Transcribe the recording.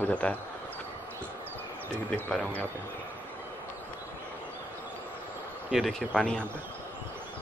हो जाता है। देख पा रहे होंगे आप यहाँ पे, ये देखिए पानी यहाँ पे।